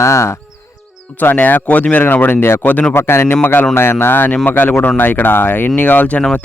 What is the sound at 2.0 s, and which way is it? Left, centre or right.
Speech, left.